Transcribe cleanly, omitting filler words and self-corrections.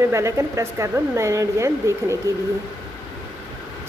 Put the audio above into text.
Bell icon press कर दो नए नए डिजाइन देखने के लिए।